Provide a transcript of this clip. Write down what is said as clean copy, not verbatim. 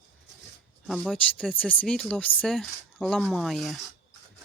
А бачите, це світло все ламає.